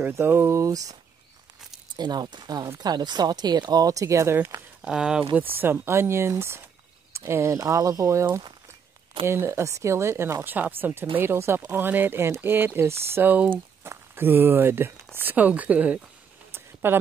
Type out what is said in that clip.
Those, and I'll kind of saute it all together with some onions and olive oil in a skillet, and I'll chop some tomatoes up on it, and it is so good, so good. But I'm